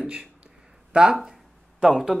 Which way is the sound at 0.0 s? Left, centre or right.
Centre.